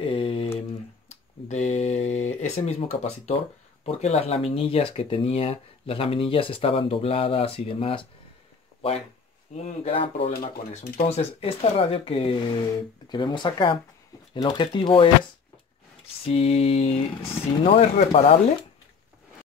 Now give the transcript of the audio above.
De ese mismo capacitor, porque las laminillas que tenía, las laminillas estaban dobladas y demás. Bueno, un gran problema con eso. Entonces, esta radio que vemos acá, el objetivo es, si no es reparable,